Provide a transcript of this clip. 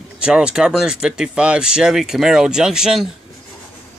Charles Carpenter's 55 Chevy Camaro Junction.